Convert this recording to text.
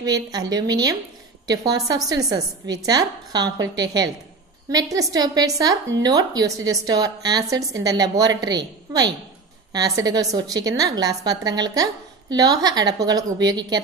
With aluminium to form substances which are harmful to health. Metal stoppers are not used to store acids in the laboratory. Why? ആസിഡുകൾ സൂക്ഷിക്കുന്ന glass പാത്രങ്ങൾക്ക് ലോഹ അടപ്പുകൾ ഉപയോഗിക്കാത്ത.